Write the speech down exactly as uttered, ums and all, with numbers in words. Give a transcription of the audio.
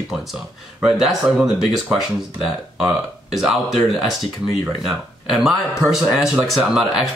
Points off, right? That's like one of the biggest questions that uh, is out there in the S A T community right now. And my personal answer, like I said, I'm not an expert.